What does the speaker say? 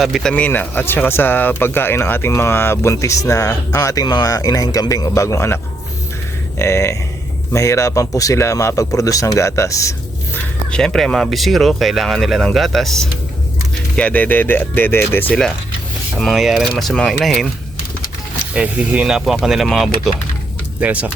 Vitamina at saka sa pagkain ng ating mga buntis na ang ating mga inahing kambing o bagong anak. Eh, mahirapan po sila makapag-produce ng gatas. Siyempre, mga bisiro, kailangan nila ng gatas. Kaya dedede at dedede sila. Ang mangyayari naman sa mga inahin, eh hihina po ang kanilang mga buto dahil sa